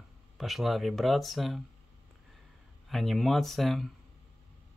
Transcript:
Пошла вибрация, анимация.